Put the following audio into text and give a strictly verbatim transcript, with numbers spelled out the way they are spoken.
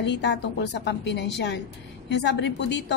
Balita tungkol sa pampinansyal. Yung sabi rin po dito,